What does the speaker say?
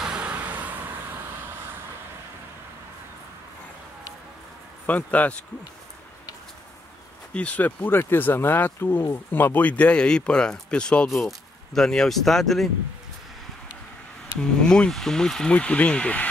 Fantástico. Isso é puro artesanato, uma boa ideia aí para o pessoal do Daniel Stadler. Muito, muito, muito lindo.